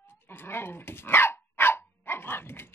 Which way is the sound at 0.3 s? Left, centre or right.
Left.